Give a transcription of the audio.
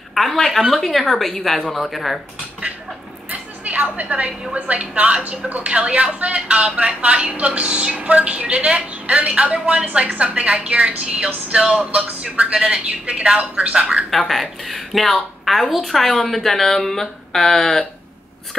I'm looking at her, but you guys want to look at her. This is the outfit that I knew was like not a typical Kelly outfit, but I thought you'd look super cute in it. And then the other one is like something I guarantee you'll still look super good in it. You'd pick it out for summer. Okay. Now, I will try on the denim skirt.